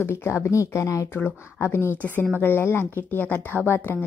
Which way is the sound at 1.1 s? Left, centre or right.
Left.